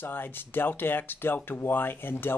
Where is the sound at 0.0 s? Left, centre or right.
Left.